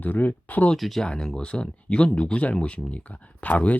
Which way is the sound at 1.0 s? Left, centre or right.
Centre.